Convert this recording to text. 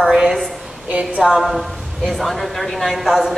Is. It is under $39,000.